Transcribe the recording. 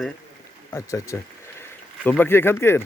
আচ্ছা আচ্ছা, তোমরা কি এখানকার?